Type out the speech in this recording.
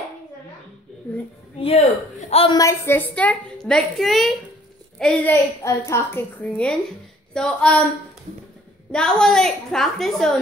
You. My sister, Victory, is like a talking Korean. So that was like practice. So.